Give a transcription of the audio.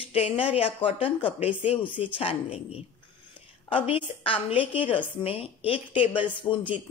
Strainer या cotton कपड़े से उसे छान लेंगे। अब इस आंवले के रस में 1 टेबलस्पून जितना।